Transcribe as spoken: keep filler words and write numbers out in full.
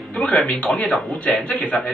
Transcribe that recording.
咁佢入面講嘢就好正，即係其實誒。